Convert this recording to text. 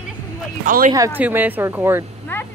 I only have 2 minutes to record.